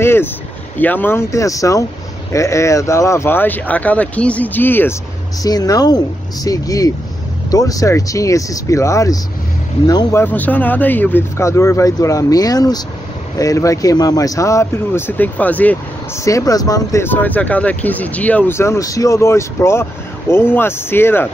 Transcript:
Meses. E a manutenção da lavagem a cada 15 dias. Se não seguir todo certinho esses pilares, não vai funcionar daí. O vitrificador vai durar menos, ele vai queimar mais rápido. Você tem que fazer sempre as manutenções a cada 15 dias usando o CO2 Pro ou uma cera.